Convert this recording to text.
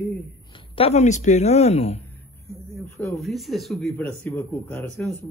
Tava me esperando? Eu vi você subir pra cima com o cara, você não subiu.